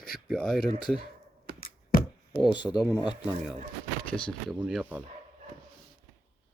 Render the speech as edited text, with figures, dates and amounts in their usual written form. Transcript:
Küçük bir ayrıntı olsa da bunu atlamayalım. Kesinlikle bunu yapalım.